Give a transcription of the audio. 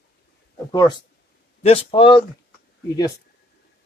Of course, this plug, you just